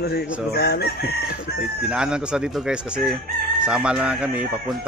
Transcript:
So, dinaanan ko sa dito guys kasi sama lang kami papunta.